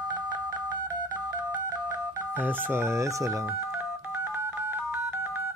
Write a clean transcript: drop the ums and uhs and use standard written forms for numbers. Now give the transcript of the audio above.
Eso es el.